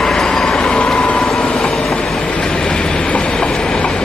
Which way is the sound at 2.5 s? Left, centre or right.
Centre.